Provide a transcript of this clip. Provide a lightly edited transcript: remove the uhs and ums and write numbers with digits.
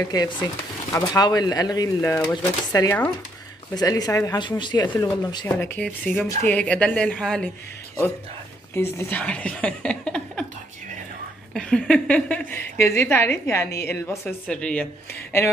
KFC. عم بحاول الغي الوجبات السريعة، بس قال لي سعيد حاج شو مشتهيه؟ قلت له والله مشتهيه على KFC اليوم، مشتهيه هيك ادلل حالي. Gizli tarif. Gizli tarif يعني الوصفة السرية. Anyway.